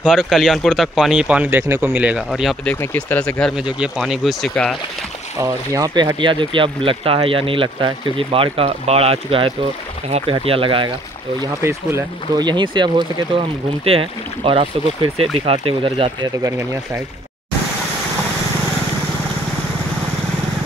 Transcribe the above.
भर कल्याणपुर तक पानी ही पानी देखने को मिलेगा। और यहाँ पे देखते हैं किस तरह से घर में जो कि ये पानी घुस चुका है। और यहाँ पे हटिया जो कि अब लगता है या नहीं लगता है, क्योंकि बाढ़ आ चुका है तो यहाँ पे हटिया लगाएगा। तो यहाँ पे स्कूल है, तो यहीं से अब हो सके तो हम घूमते हैं और आप सबको फिर से दिखाते हैं। उधर जाते हैं तो गनगनिया साइड।